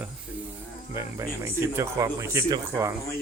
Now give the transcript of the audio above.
เบิ่ง เบิ่ง เบิ่งคลิปเจ้าของ เบิ่งคลิปเจ้าของ